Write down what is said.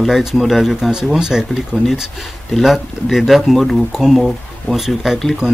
Light mode. As you can see, once I click on it, the dark mode will come up. Once I click on